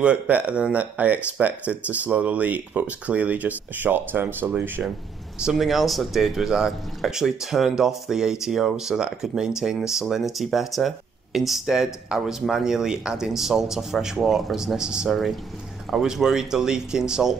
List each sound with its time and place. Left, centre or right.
0.0 s speech: centre
5.4 s speech: centre